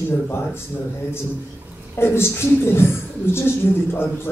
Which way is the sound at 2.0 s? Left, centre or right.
Left.